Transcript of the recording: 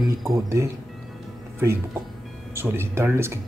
Técnico de Facebook. Solicitarles que